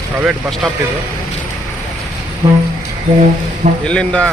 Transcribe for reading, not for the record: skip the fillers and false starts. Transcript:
Private bus stop ಇದು. ಇಲ್ಲಿಂದ.